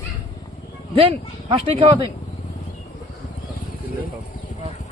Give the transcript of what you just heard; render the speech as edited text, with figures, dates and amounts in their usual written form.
Then, ফার্স্টেই খাওয়া then.